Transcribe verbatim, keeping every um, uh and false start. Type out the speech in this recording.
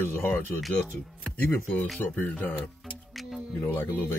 It's hard to adjust to, even for a short period of time. You know, like a little vacation.